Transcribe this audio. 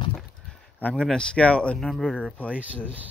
I'm going to scout a number of places.